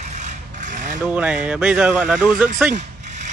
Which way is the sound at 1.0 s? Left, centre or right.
Centre.